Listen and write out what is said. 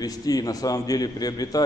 И на самом деле приобретает.